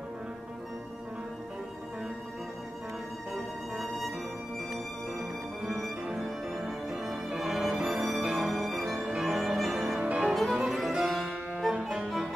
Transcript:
(no speech)